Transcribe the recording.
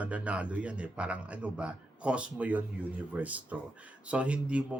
Mananalo yan eh. Parang ano ba, Cosmo yon universe to. So, hindi mo